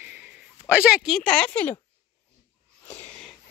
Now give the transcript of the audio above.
Hoje é quinta, é, filho?